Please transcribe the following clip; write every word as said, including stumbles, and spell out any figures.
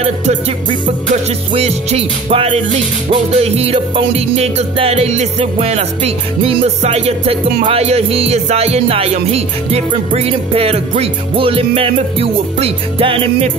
To touch it, repercussions, Swiss cheese, body leak, roll the heat up on these niggas, now they listen when I speak. Need Messiah, take them higher, he is I and I am he. Different breed and pedigree, woolly mammoth, you a flea. Dynamic.